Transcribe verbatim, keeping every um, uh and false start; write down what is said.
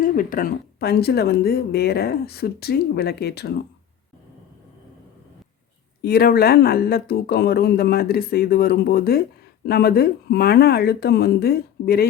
விட்டுறணும். பஞ்சில் வந்து வேற சுற்றி விளக்கேற்றணும். இரவில் நல்ல தூக்கம் வரும். இந்த மாதிரி செய்து வரும்போது நமது மன அழுத்தம் வந்து விரை.